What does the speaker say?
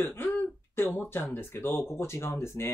うんって思っちゃうんですけど、ここ違うんですね。